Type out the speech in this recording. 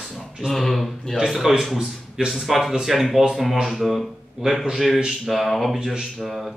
Čisto, čisto kao iskustvo. Jer sam shvatio da s jednim poslom možeš da lepo živiš, da obiđeš, da.